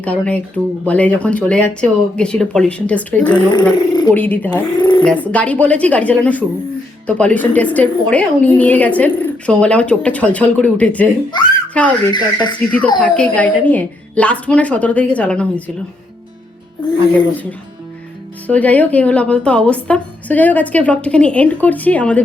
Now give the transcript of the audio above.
কারণে একটু বলে যখন চলে যাচ্ছে, ও গেছিলো পলিউশন টেস্টের জন্য, ওরা করিয়ে দিতে হয় গ্যাস। গাড়ি বলেছি, গাড়ি চালানো শুরু। তো পলিউশন টেস্টের পরে উনি নিয়ে গেছেন। সোম বলে আমার চোখটা ছলছল করে উঠেছে। স্বাভাবিক, একটা স্মৃতি তো থাকে গাড়িটা নিয়ে। লাস্ট মনে হয় 17 তারিখে চালানো হয়েছিল আগের বছর। সো যাই হোক, এই হলো আপাতত অবস্থা। সো যাই হোক, আজকে ব্লগটা এখানে এন্ড করছি। আমাদের।